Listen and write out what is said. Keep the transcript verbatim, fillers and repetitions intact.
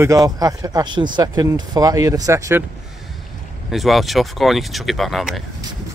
We go, Ashton's second flatty of the session. He's well chuffed. Go on, you can chuck it back now, mate.